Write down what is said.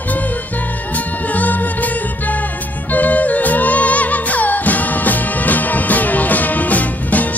Look what you've done.